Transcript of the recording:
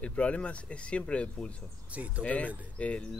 El problema es siempre de pulso. Sí, totalmente.